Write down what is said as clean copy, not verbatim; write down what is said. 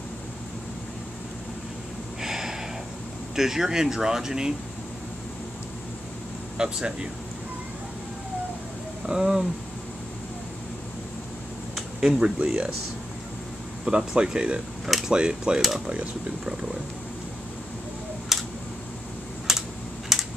Does your androgyny upset you? Inwardly, yes. But I placate it, or play it up, I guess would be the proper way.